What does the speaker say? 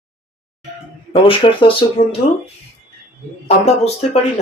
নমস্কার দর্শক বন্ধু, আমরা বুঝতে পারি না।